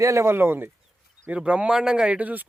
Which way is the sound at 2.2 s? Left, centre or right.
Right.